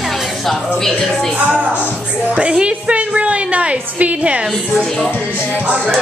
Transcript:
Be easy. But he's been really nice. Feed him.